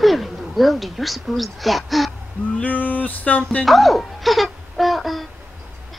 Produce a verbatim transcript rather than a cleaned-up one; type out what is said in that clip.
Where in the world do you suppose that... Lose something? Oh! Well, uh...